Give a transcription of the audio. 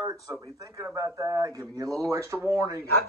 So be thinking about that, giving you a little extra warning.